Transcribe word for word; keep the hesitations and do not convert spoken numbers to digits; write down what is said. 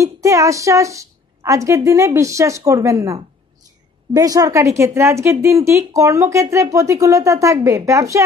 মিথ্যে আশ্বাস আজকের দিনে বিশ্বাস করবেন না। বেসরকারি ক্ষেত্রে আজকের দিনটি কর্মক্ষেত্রে প্রতিকূলতা থাকবে। ব্যবসায়।